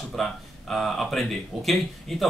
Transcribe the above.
Para aprender, ok? Então,